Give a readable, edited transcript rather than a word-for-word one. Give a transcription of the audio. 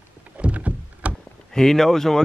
He knows when we're